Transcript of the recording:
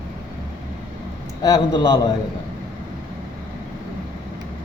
এখন তো লাল হয়ে গেছে।